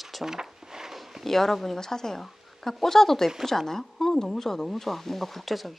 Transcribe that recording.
그쵸? 여러분 이거 사세요. 그냥 꽂아둬도 예쁘지 않아요? 너무 좋아, 너무 좋아. 뭔가 국제적이야.